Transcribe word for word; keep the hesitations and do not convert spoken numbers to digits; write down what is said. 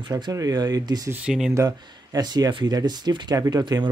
Fracture. Uh, this is seen in the S C F E, that is slipped capital femoral.